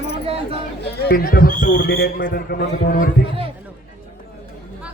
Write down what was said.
मिनिटं फक्त उरलेले आहेत मैदान क्रमांक 2 वरती.